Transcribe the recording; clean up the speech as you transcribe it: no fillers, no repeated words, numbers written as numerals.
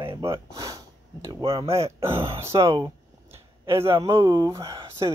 But where I'm at. So as I move, see.